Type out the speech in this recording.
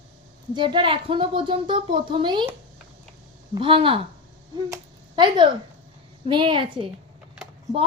যেটার এখনো পর্যন্ত প্রথমেই ভাঙা, তাই তো ভেঙে গেছে।